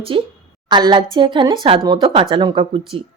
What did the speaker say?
আর লাগছে এখানে স্বাদ মতো কাঁচা লঙ্কা কুচি।